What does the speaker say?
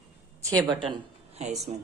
6 button है इसमें।